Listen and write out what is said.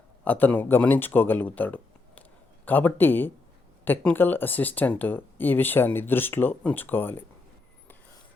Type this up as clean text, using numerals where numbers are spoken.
అతను గమనించుకోగలుగుతాడు. కాబట్టి technical assistant ఈ విషయాన్ని దృష్టిలో ఉంచుకోవాలి.